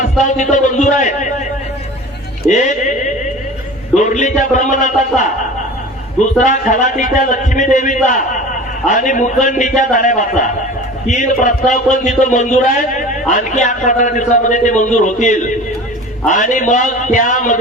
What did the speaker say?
प्रस्ताव तिथं मंजूर आहे. एक डोरलीच्या ब्रह्मनाथाचा, दुसरा खलाटीच्या लक्ष्मी देवीचा आणि मुचंडीच्या दर्याबाचा. तीन प्रस्ताव पण तिथं मंजूर आहेत. आणखी 8-15 दिवसामध्ये ते मंजूर होतील आणि मग त्यामध्ये.